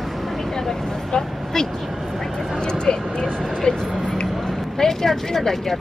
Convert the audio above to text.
はい。たい焼き熱いので。